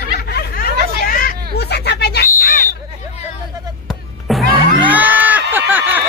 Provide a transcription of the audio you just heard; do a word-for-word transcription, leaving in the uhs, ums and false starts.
Awas ya, buset sampai nyakar.